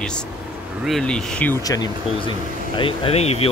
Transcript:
It's really huge and imposing. I think if you